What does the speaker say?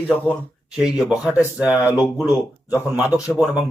যখন সেই বখাটে লোকগুলো যখন মাদক সেবন এবং